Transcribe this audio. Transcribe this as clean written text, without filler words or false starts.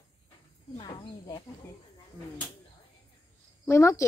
Cái màu gì đẹp hết chị. Ừ. 11 triệu.